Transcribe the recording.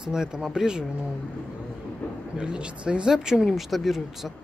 На этом обрежу, оно увеличится. Я не знаю, почему не масштабируется.